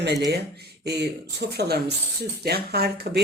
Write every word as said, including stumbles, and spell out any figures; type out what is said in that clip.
E, sofralarımızı süsleyen harika bir